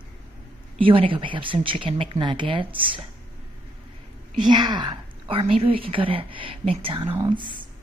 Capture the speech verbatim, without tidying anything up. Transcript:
You want to go pick up some chicken McNuggets? Yeah. Or maybe we can go to McDonald's.